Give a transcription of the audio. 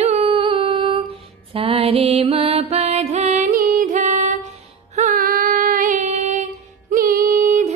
सा रे म प ध नि ध हाय। नी।